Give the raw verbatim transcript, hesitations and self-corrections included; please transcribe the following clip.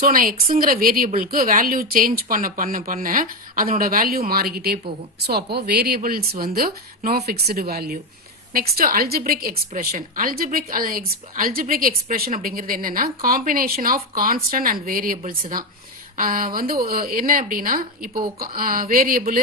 So நான் எக்ஸுங்கிற வேரியபிளுக்கு value change பண்ண பண்ண பண்ண அதனோட வேல்யூ மாறிக்கிட்டே போகும். ஸோ அப்போ வேரியபிள்ஸ் வந்து no fixed value. Next algebraic expression. Algebraic algebraic expression அப்படிங்கிறது என்னன்னா combination of constant and variables தான். வந்து என்ன அப்படின்னா இப்போ வேரியபிள்.